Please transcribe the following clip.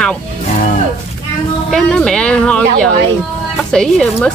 Hồng. Cái nói mẹ thôi giờ bác sĩ.